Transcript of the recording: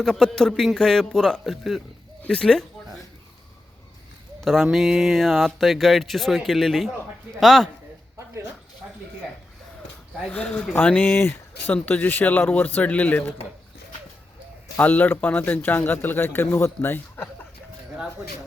का पत्थर पिंक है पूरा इसलिए. तर आम्ही आता एक गाईडची सोय केलेली. हां, आणि संतोजी शेलारवर चढलेले आहेत. अल्लडपणा त्यांच्या अंगातील काही कमी होत नाही.